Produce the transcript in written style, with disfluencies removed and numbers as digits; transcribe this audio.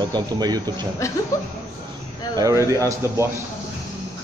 Welcome to my YouTube channel. I already asked the boss.